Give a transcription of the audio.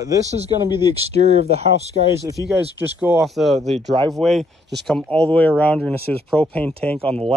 This is going to be the exterior of the house, guys. If you guys just go off the driveway, just come all the way around, you're going to see this propane tank on the